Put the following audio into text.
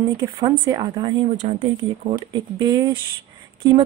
के फ़न से आगाह हैं, वो जानते हैं कि ये कोट एक बेश कीमत।